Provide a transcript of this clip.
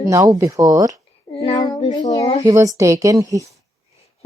Now before Now before he was taken.